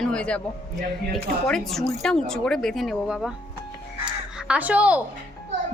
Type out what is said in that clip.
হয়ে যাব। একটু পরে চুলটা উঁচু করে বেঁধে নেবো। বাবা আসো।